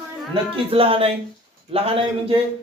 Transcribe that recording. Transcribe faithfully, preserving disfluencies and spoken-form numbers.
नक्कीच लहान आहे. लहान आहे म्हणजे.